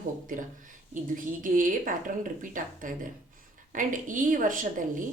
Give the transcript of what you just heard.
ಹೋಗ್ತೀರಾ. ಇದು ಹೀಗೇ ಪ್ಯಾಟರ್ನ್ ರಿಪೀಟ್ ಆಗ್ತಾ ಇದೆ. ಆ್ಯಂಡ್ ಈ ವರ್ಷದಲ್ಲಿ.